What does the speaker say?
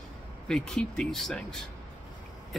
They keep these things.